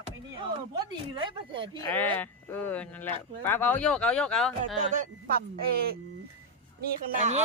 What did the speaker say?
ไอ้นี่ เออพอดีเลยประเทศพี่ เออเออนั่นแหละปรับเอาโยกเอาโยกเอา เออเจ้าก็ปรับเอนี่ข้างหน้า อันนี้